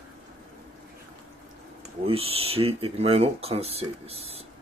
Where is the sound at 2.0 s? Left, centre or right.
Right.